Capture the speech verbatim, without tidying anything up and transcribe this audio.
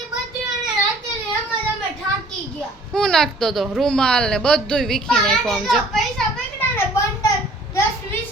બધી એને નાખેલી, એમ જ અમે થાકી ગયા. હું નાખતો તો રૂમાલ ને બધુંય વીખી નાખ્યું આમ જો. પૈસા પકડ્યા ને બંડલ દસ વીસ.